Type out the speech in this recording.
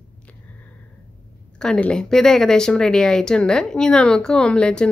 കണ്ടില്ലേ, ഇപ്പോൾ ഇത് ഏകദേശം റെഡി ആയിട്ടുണ്ട്. ഇനി നമുക്ക് ഓംലെറ്റ്